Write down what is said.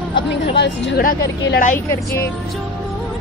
अपने घर वालों से झगड़ा करके, लड़ाई करके।